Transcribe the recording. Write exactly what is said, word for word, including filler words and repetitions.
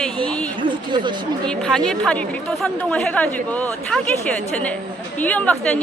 이, 이 반일파리를 또 선동을 해가지고 타겟이에요. 쟤네 이유연 박사님.